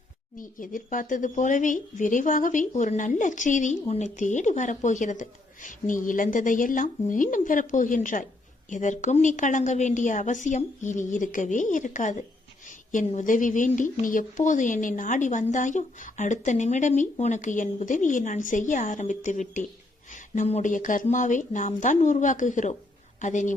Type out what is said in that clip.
நீ எதிர்பார்த்தது போலவே விரைவாகவே ஒரு நல்ல செய்தி உன்னை தேடி வரப்போகிறது. நீ இழந்ததையெல்லாம் மீண்டும் பெறப்போகின்றாய். எதற்கும் நீ கலங்க வேண்டிய அவசியம் இனி இருக்கவே இருக்காது. என் உதவி வேண்டி நீ எப்போது என்னை நாடி வந்தாயோ அடுத்த நிமிடமே உனக்கு என் உதவியை நான் செய்ய ஆரம்பித்து விட்டேன். நம்முடைய கர்மாவை நாம் தான் உருவாக்குகிறோம். அதை நீ